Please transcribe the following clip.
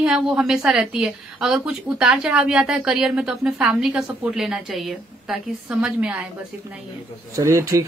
है वो हमेशा रहती है। अगर कुछ उतार चढ़ाव भी आता है करियर में तो अपने फैमिली का सपोर्ट लेना चाहिए ताकि समझ में आए, बस इतना ही है। चलिए ठीक।